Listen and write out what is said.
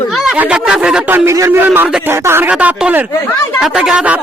এক একটা ফেজের তো মিলিয়ন মিলিয়ন মানুষ দেখে, এটা আঁর গাত আত তোলের, এত গাত আত।